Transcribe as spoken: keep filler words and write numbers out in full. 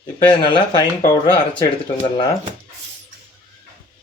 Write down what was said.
இப்போ இதை நல்லா ஃபைன் பவுடராக அரைச்சி எடுத்துகிட்டு வந்துடலாம்.